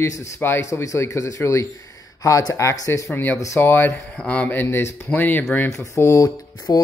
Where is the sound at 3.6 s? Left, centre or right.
Left.